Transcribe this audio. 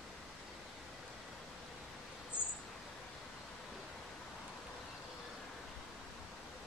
(no speech)